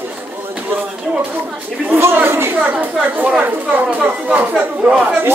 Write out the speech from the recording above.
Вот, пускай, пускай, пускай, пускай, туда, туда, туда, все туда, все.